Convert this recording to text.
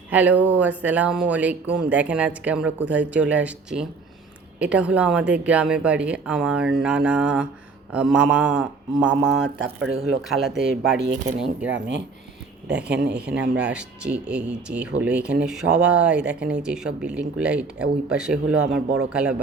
Hello, আসসালামু আলাইকুম। দেখেন আজকে আমরা কোথায় চলে আসছি। এটা হলো আমাদের গ্রামের বাড়ি। আমার নানা, মামা মামা তারপরে হলো খালাদের বাড়ি এখানে গ্রামে। দেখেন এখানে আমরা আসছি। এই যে হলো এখানে সবাই দেখেন, এই যে সব বিল্ডিংগুলো, ওই পাশে হলো আমার বড় খালা।